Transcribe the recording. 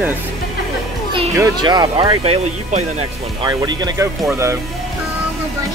Good job. All right, Bailey, you play the next one. All right, what are you going to go for, though? A bunny.